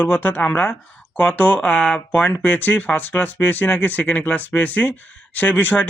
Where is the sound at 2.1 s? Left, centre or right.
Left.